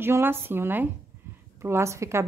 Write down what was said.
De um lacinho, né? Pro laço ficar